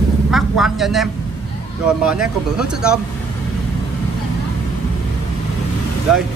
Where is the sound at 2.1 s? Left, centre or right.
Centre.